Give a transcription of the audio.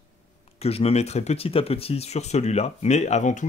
que je me mettrai petit à petit sur celui-là. Mais avant tout,